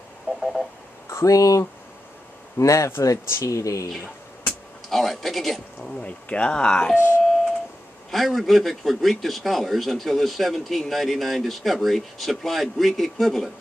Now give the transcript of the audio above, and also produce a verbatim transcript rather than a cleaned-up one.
Queen Nefertiti. All right, pick again. Oh my gosh. Hieroglyphics were Greek to scholars until the seventeen ninety-nine discovery supplied Greek equivalents.